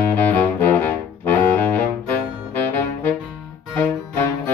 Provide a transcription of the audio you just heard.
(no speech)